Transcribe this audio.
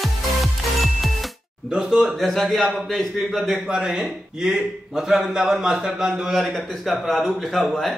दोस्तों, जैसा कि आप अपने स्क्रीन पर देख पा रहे हैं, ये मथुरा वृंदावन मास्टर प्लान 2031 का प्रारूप लिखा हुआ है।